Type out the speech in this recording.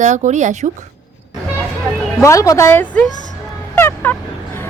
দাওয়া করি, আসুক। বল কোথায় এসেছিস?